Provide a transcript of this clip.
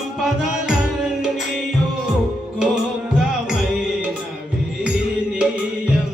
సంపదలన్నీయు గుప్తమైనవి.